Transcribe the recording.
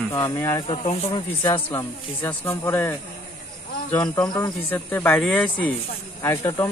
তো আমি আরেকটা টমটমের পিছে আসলাম, পরে যখন টমটমের পিছেতে বাইরে আইছি, আরেকটা।